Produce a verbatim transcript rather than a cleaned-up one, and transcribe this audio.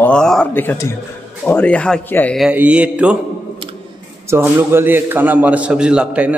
और दिखाते हैं। और यहाँ क्या है, ये तो तो हम लोग के लिए खाना हमारा सब्जी लगता है ना।